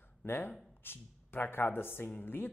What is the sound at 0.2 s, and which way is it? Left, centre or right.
Speech, left.